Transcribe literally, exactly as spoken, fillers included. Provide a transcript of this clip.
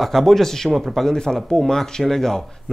Acabou de assistir uma propaganda e fala, pô, o marketing é legal.